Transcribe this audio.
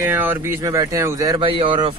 और बीच में बैठे हैं उजैर भाई और।